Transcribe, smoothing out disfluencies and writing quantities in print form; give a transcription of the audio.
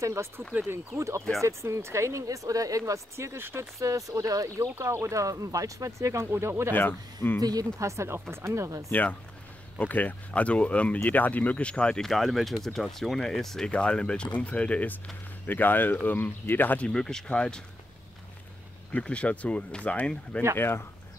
Denn was tut mir denn gut? Ob das jetzt ein Training ist oder irgendwas Tiergestütztes oder Yoga oder ein Waldspaziergang oder. Also für jeden passt halt auch was anderes. Ja, okay. Also jeder hat die Möglichkeit, egal in welcher Situation er ist, egal in welchem Umfeld er ist, egal, jeder hat die Möglichkeit, glücklicher zu sein, wenn er